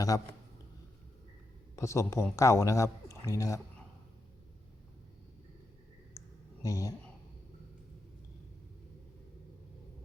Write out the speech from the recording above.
นะครับ ผสมผงเก่านะครับตรงนี้นะครับ นี่